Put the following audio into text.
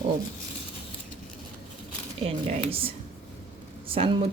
Ayan guys. Saan mo